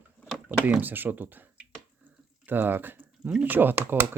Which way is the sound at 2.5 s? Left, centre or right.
Right.